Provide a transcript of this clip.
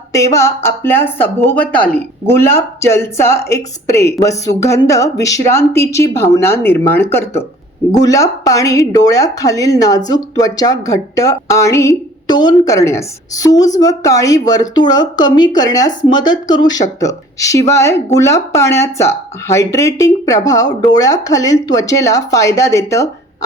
तेव्हा आपल्या सभोवताली गुलाब जलचा एक स्प्रे व सुगंध विश्रांतीची भावना निर्माण करतो. गुलाब पाणी डोळ्याखालील नाजूक त्वचा घट्ट आणि टोन करण्यास, सूज व काळी वर्तुळं कमी करण्यास मदत करू शकतं. शिवाय गुलाब पाण्याचा हायड्रेटिंग प्रभाव डोळ्याखालील त्वचेला फायदा देतं.